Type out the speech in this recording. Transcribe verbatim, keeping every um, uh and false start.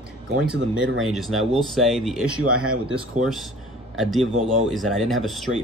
Going to the mid-ranges, and I will say the issue I had with this course at Diavolo is that I didn't have a straight